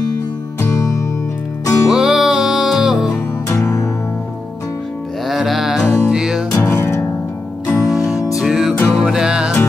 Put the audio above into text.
Whoa, bad idea to go down.